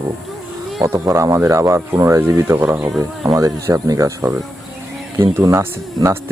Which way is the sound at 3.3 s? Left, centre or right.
Right.